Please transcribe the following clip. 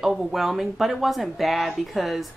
Overwhelming, but it wasn't bad because